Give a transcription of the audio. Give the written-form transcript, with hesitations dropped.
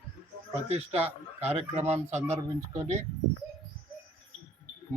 ప్రతిష్ట కార్యక్రమాన్ని సందర్భించుకొని.